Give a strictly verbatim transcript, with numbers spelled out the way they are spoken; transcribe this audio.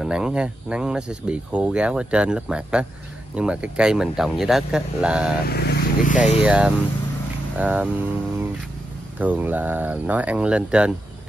Nắng ha, nắng nó sẽ bị khô ráo ở trên lớp mặt đó. Nhưng mà cái cây mình trồng dưới đất á, là những cái cây um, um, thường là nó ăn lên trên.